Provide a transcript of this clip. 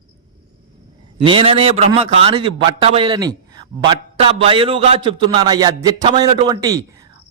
నేననే బ్రహ్మ కానిది బట్టబయలని బట్టబయలుగా చెప్తున్నానయ్యా. దిట్టమైనటువంటి